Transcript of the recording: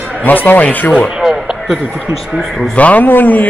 На основании чего? Это техническое устройство. Да оно не.